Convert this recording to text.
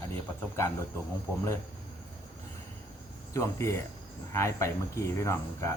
อันนี้ประสบการณ์โดยตรงของผมเลย ช่วงที่หายไปเมื่อกี้พี่น้องก็